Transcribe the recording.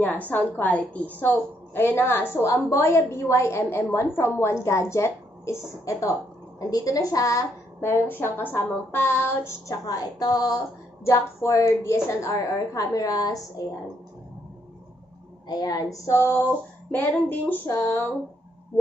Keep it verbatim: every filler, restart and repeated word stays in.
Niya, sound quality. So, ayun na nga. So, ang Boya B Y M M one from One Gadget is ito. Andito na siya. Meron siyang kasamang pouch, tsaka ito, jack for D S L R or cameras. Ayan. Ayan. So, meron din siyang